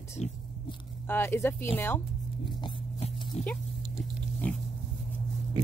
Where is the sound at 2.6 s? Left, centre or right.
Left.